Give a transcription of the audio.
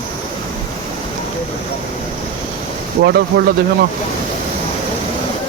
ওয়াটারফলটা দেখে নাও।